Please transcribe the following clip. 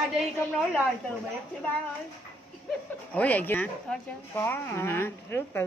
Đi không nói lời từ biệt chị ba ơi. Ủa vậy chứ? Có chứ. Có hả? Rước từ.